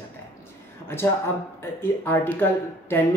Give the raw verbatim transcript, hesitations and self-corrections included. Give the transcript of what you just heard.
जाता है। अच्छा, अब आर्टिकल टेन में।